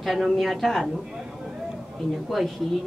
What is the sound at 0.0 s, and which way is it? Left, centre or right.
Speech, centre.